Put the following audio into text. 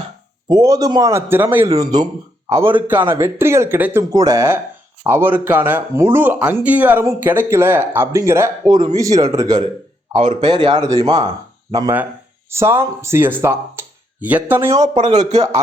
போதுமான திறமையில் இருந்தும் அவருக்கான வெற்றிகள் கிடைத்தும் கூட அவருக்கான முழு அங்கீகாரமும் கிடைக்கல அப்படிங்கிற ஒரு மியூசிக் டைரக்டர் இருக்கார். அவர் பெயர் யார் தெரியுமா? நம்ம சாம் சிஎஸ் தான். எத்தனையோ படங்களுக்கு.